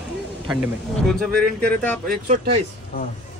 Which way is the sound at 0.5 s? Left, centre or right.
Centre.